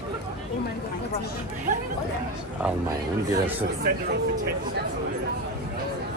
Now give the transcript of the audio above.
Almanya'nın birası.